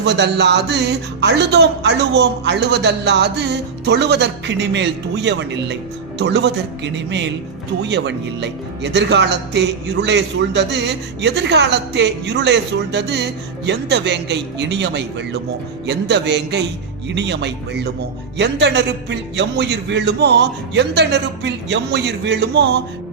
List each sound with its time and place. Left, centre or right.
0.0 s speech: right